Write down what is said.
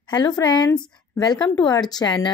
Hello friends, welcome to our channel.